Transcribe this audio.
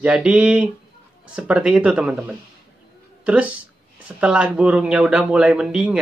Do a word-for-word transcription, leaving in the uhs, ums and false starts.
Jadi seperti itu teman-teman. Terus setelah burungnya udah mulai mendingan.